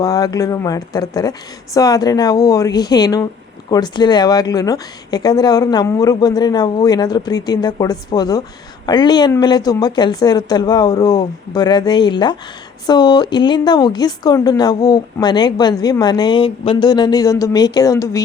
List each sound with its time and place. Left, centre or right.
0.0 s speech: centre